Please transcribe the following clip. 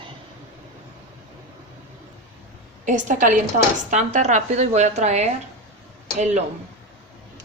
Esta calienta bastante rápido y voy a traer el lomo.